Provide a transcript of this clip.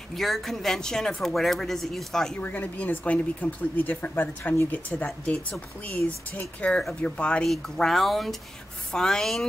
Your convention, or for whatever it is that you thought you were going to be in, is going to be completely different by the time you get to that date. So please take care of your body, ground, find